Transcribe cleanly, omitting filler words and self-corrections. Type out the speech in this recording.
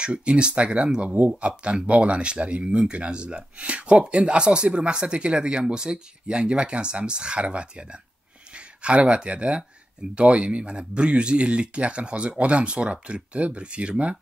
Shu Instagram va WhatsAppdan bog'lanishlaring mumkin, azizlar. Xo'p, endi asosiy bir maqsadga keladigan bo'lsak, yangi vakansiyamiz Xorvatiyadan. Xorvatiyada doimiy mana 150 ga yaqin hozir odam so'rab turibdi bir firma.